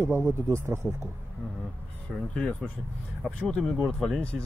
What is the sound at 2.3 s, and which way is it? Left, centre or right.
Speech, centre.